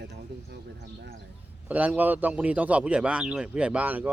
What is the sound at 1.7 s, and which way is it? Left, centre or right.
Speech, centre.